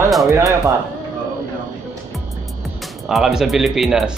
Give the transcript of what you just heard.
Ano, uwi na kayo pa? Oo, uwi na kami. Kami sa Pilipinas.